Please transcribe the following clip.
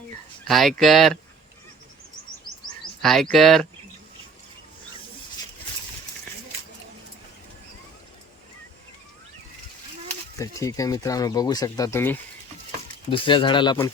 हाय कर, हाय कर. तर ठीक आहे मित्रांनो, बघू शकता तुम्ही दुसऱ्या झाडाला पण.